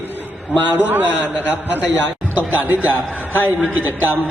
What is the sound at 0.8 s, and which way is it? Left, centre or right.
A man's voice, right.